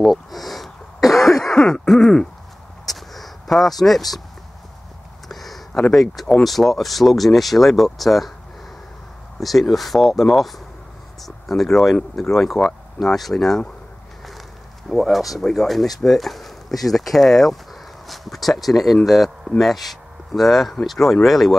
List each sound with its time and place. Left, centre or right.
0.0 s throat clearing: centre
2.9 s a sound: centre
3.8 s speech: centre
5.3 s a sound: centre
5.9 s speech: centre
9.4 s speech: centre
14.9 s speech: centre